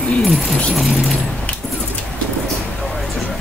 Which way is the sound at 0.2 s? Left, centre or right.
Centre.